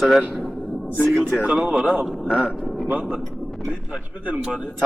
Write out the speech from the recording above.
Senin YouTube kanalı var ha abi. Ha. Valla. Neyi takip edelim bari.